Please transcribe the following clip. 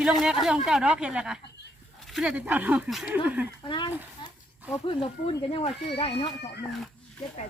ลงเนี่ยก็เรื่องของเจ้าดอกเห็นแล้วค่ะ เรียกแต่เจ้าดอก ปะนาง ตัวพื้นตัวปูนก็ยังว่าซื้อได้เนาะสอบหนึ่ง7-8